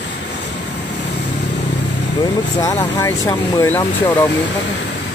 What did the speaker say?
Với mức giá là 215 triệu đồng các.